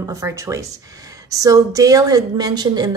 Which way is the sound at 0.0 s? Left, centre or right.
Centre.